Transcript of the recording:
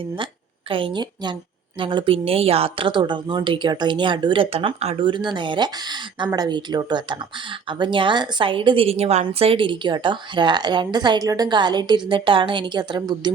നിന്ന് കഴിഞ്ഞ് ഞങ്ങൾ പിന്നെ യാത്ര തുടർന്നുകൊണ്ടിരിക്കുക കേട്ടോ. ഇനി അടൂരെത്തണം. അടൂരിൽ നിന്ന് നേരെ നമ്മുടെ വീട്ടിലോട്ടും എത്തണം. അപ്പം ഞാൻ സൈഡ് തിരിഞ്ഞ് വൺ സൈഡ് ഇരിക്കും കേട്ടോ. രണ്ട് സൈഡിലോട്ടും കാലിട്ടിരുന്നിട്ടാണ് എനിക്ക് അത്രയും ബുദ്ധിമുട്ട്.